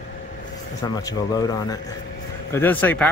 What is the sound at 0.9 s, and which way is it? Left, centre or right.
Speech, centre.